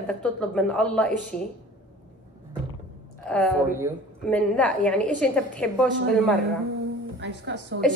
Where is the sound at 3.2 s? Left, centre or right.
Centre.